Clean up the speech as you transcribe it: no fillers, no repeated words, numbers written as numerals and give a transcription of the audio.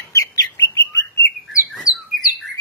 (no speech)